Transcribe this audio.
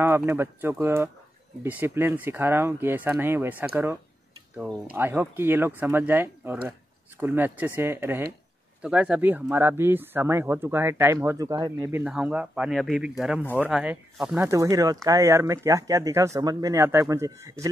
अपने बच्चों को डिसिप्लिन सिखा रहा हूँ कि ऐसा नहीं वैसा करो। तो I hope कि ये लोग समझ जाए और स्कूल में अच्छे से रहे। तो गाइस अभी हमारा भी समय हो चुका है, टाइम हो चुका है, मैं भी नहाऊंगा। पानी अभी भी गर्म हो रहा है। अपना तो वही रोज का है यार, मैं क्या क्या दिखाऊँ समझ में नहीं आता है मुझे, इसलिए।